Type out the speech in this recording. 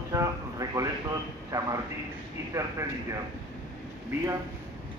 Recoletos, Chamartín y Cercedilla. Vía.